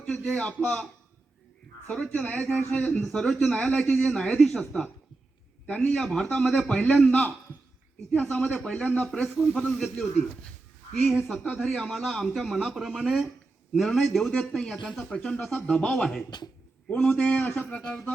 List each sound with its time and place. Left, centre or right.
0.3 s speech: centre
1.9 s speech: centre
5.6 s speech: centre
17.4 s speech: left
17.7 s speech: centre